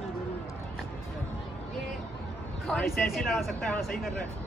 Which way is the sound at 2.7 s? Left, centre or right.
Centre.